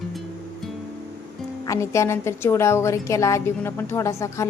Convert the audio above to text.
आणि त्यानंतर चिवडा वगैरे केला, आदिगनं पण थोडासा खाल्ला.